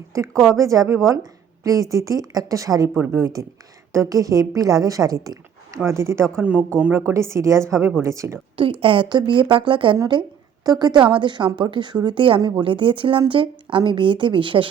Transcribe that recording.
তুই কবে যাবি বল? প্লিজ দিতি, একটা শাড়ি পরবি ওই দিন, তোকে হেব্বি লাগে শাড়িতে। অদিতি তখন মুখ গোমরা করে সিরিয়াসভাবে বলেছিল, তুই এত বিয়ে পাকলা কেন রে? তোকে তো আমাদের সম্পর্কের শুরুতেই আমি বলে দিয়েছিলাম যে আমি বিয়েতে বিশ্বাসী।